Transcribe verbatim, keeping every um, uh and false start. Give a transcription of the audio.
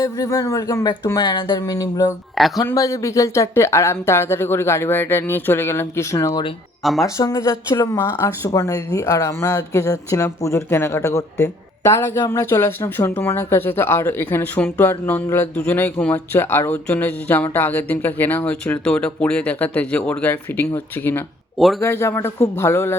Everyone, welcome back to my another mini vlog. এখন বাজে বিকেল চারটে, আর আমি তাড়াতাড়ি করে গাড়ি ভাড়াটা নিয়ে চলে গেলাম কৃষ্ণনগরে। আমার সঙ্গে যাচ্ছিল মা আর সুপর্ণা দিদি, আর আমরা আজকে যাচ্ছিলাম পুজোর কেনাকাটা করতে। তার আগে আমরা চলে আসলাম সন্টু মানার কাছে। তো আর এখানে সন্টু আর নন্দলাল দুজনেই ঘুমাচ্ছে, আর ওর জন্য যে জামাটা আগের দিনকার কেনা হয়েছিল তো ওটা পরিয়ে দেখাতে যে ওর গায়ে ফিটিং হচ্ছে কিনা। ওর গায়ে জামাটা খুব ভালো লাগে।